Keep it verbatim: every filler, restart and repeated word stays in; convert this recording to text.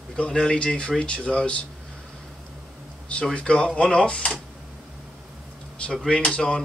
We've got an L E D for each of those. So we've got on off, so green is on,